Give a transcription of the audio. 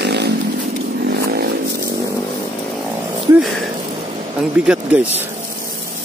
Ang bigat guys.